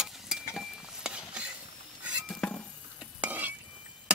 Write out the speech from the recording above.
(no speech)